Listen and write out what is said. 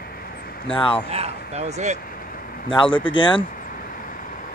Now. Now, that was it. Now loop again.